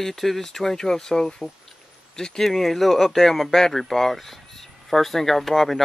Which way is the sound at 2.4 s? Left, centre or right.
Centre.